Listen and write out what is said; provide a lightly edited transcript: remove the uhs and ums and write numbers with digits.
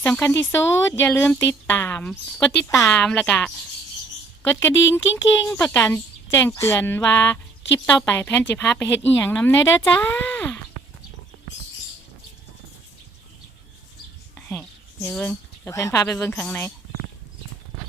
สำคัญที่สุดอย่าลืมติดตาม กดติดตามแล้วก็ กดกระดิ่งกิ้งๆเพื่อการแจ้งเตือนว่าคลิปต่อไปแพนจะพาไปเฮ็ดอีหยังนำแน่เด้อจ้า เดี๋ยวเบิ่งเดี๋ยวแพนพาไปเบิ่งข้างใน